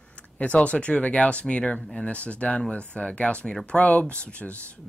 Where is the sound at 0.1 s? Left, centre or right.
Left.